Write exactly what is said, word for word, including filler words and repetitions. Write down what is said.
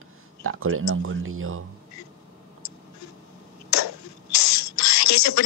Tak golek nang nggon liya. Ya.